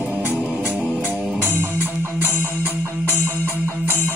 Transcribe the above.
(no speech)